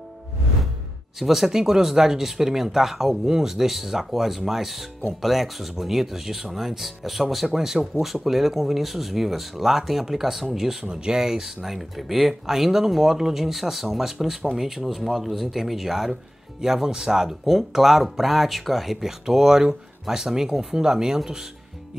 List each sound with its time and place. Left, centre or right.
1.2 s speech: centre
10.8 s speech: right